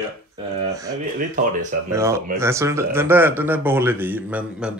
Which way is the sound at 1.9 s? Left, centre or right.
Centre.